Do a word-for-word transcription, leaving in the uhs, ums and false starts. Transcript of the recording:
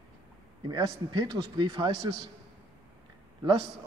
Im ersten Petrusbrief heißt es: Lasst